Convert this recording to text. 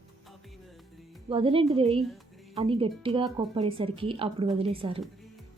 వదలండి రేయ్ అని గట్టిగా కోప్పడేసరికి అప్పుడు వదిలేశారు.